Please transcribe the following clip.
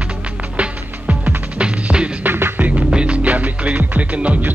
This shit is too thick, bitch. Got me clicking on your.